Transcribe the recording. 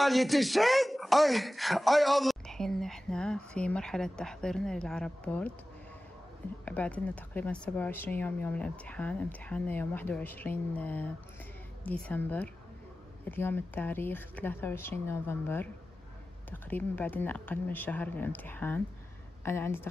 Yetişin. Ay, ay Allah. الحين نحن في مرحلة تحضيرنا للعرب بورد. بعدنا تقريبا 27 يوم يوم الامتحان. امتحاننا يوم 21 ديسمبر. اليوم التاريخ 23 نوفمبر، تقريبا بعدنا أقل من شهر للامتحان. أنا عندي.